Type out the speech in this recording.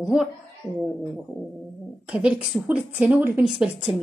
وكذلك سهولة التناول بالنسبة للتلميذ.